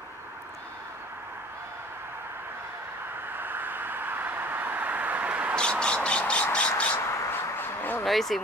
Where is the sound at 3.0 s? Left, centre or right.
Right.